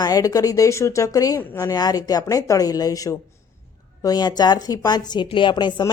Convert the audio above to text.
Add કરી દઈશું ચકરી અને આ રીતે આપણે તળી લઈશું. તો અહીંયા 4થી 5 જેટલી આપણે સમય.